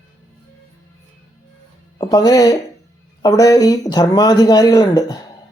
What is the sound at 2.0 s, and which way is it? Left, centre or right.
Speech, centre.